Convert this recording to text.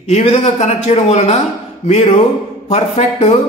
ఈ విధంగా కనెక్ట్ చేయడం వలన మీరు పర్ఫెక్ట్.